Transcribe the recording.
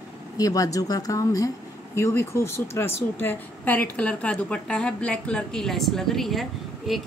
ये बाजू का काम है, यो भी खूब सुथरा सूट है। पैरेट कलर का दुपट्टा है, ब्लैक कलर की लेस लग रही है। एक।